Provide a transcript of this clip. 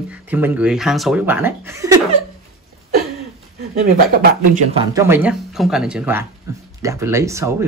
Thì mình gửi hàng xấu cho các bạn đấy. Nên vì vậy các bạn đừng chuyển khoản cho mình nhé, không cần phải chuyển khoản. Đẹp phải lấy, xấu thì.